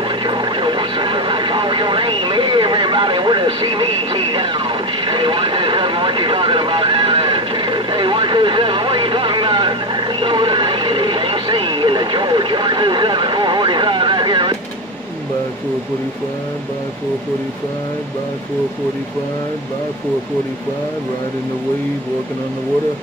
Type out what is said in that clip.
I call your name, everybody with a CVT down. Hey, 127, what you talking about down there? Hey, 127, what are you talking about? Over there in the Tennessee, in the Georgia. 127, 445 back here. By 445, by 445, by 445, by 445, riding the wave, walking on the water.